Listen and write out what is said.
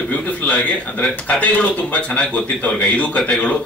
Beautiful ಆಗಿ, ಅಂದ್ರೆ ಕತೆಗಳು ತುಂಬಾ ಚೆನ್ನಾಗಿ ಗೊತ್ತಿತ್ತು ಅವ್ರಿಗೆ, ಐದು ಕತೆಗಳು.